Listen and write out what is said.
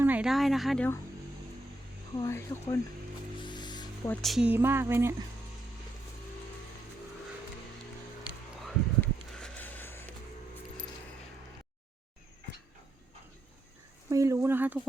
ไหนได้นะคะ เดี๋ยว โอ้ยทุกคน ปวดฉี่มากเลยเนี่ย ไม่รู้นะคะทุกคน